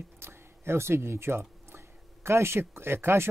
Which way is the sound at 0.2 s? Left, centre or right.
Right.